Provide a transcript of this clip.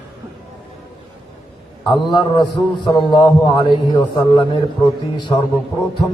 আল্লাহর রসুল সাল্লাল্লাহু আলাইহি ওয়াসাল্লামের প্রতি সর্বপ্রথম।